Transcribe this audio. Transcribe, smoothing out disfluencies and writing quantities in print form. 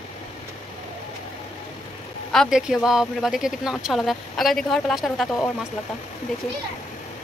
अब देखिए, वाह मेरे बाप, देखिए कितना अच्छा लग रहा है। अगर घर प्लास्टर होता तो और मस्त लगता। देखिए।